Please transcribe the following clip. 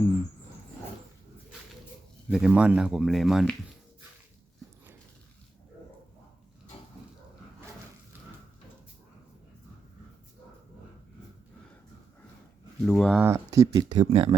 เลมอนนะครับผมเลมอน รั้วที่ปิดทึบเนี่ย